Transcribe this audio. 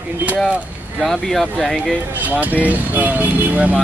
India जहाँ भी आप चाहेंगे वहाँ पे जो है।